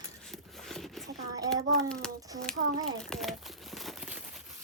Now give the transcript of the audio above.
제가 앨범 구성을